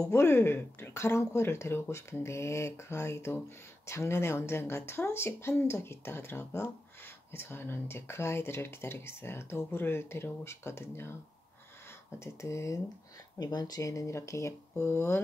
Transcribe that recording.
노블 카랑코에를 데려오고 싶은데 그 아이도 작년에 언젠가 1,000원씩 판 적이 있다 하더라고요. 그래서 저는 이제 그 아이들을 기다리고 있어요. 노블을 데려오고 싶거든요. 어쨌든 이번 주에는 이렇게 예쁜